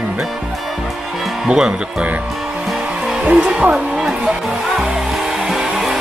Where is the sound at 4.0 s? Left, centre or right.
Centre.